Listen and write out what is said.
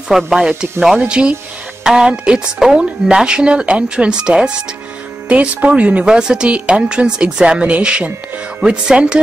For biotechnology and its own national entrance test, Tezpur University Entrance Examination, with center